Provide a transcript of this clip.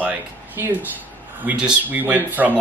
Like huge. We went from